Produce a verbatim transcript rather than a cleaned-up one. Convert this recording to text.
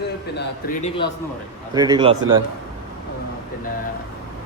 പിന്നെ three D glass എന്ന് പറയും. Three D glass അല്ലേ? ആ, പിന്നെ.